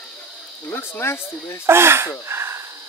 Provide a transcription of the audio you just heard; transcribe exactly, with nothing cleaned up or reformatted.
It looks nasty, but it's natural.